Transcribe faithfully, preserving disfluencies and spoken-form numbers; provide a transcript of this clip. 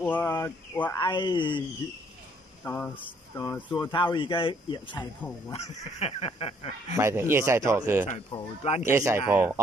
我我爱到到做头一个叶菜铺啊。 หมายถึงเอไซโทคือ 菜铺， เอไซโพ。